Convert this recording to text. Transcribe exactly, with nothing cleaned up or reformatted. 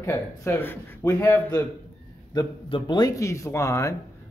Okay, so we have the, the, the Blinkies line.